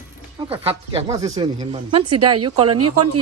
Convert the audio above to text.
มันก็ขัดแกกมาซื่อๆนี่เห็นบ่นี่ มันสิได้อยู่กรณีคนที่